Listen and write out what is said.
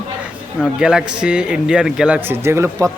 Galaxy, Indian Galaxy, যেগুলো।